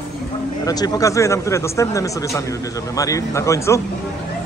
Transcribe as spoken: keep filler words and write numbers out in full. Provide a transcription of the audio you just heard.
Raczej pokazuje nam, które dostępne, my sobie sami wybierzemy. Mari, na końcu.